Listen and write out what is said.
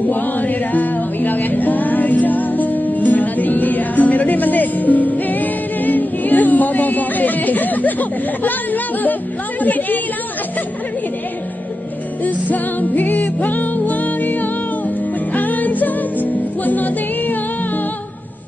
Want it all อีกแล้วไง เมโลดี้มาสิ พอพอพอ เริ่มเริ่มเริ่มผิดเองแล้วผิดเอง Some people want it all, but I just want nothing at all.